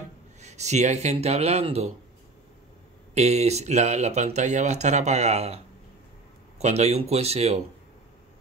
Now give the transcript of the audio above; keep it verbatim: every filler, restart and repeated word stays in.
Si hay gente hablando, es, la, la pantalla va a estar apagada cuando hay un Q S O.